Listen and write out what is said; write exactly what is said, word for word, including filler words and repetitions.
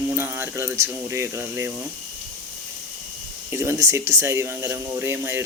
மூணு ஆறு கலர் வச்சுருக்கோம் ஒரே கலர்லேயும். இது வந்து செட்டு சாரி வாங்குறவங்க ஒரே மாதிரி.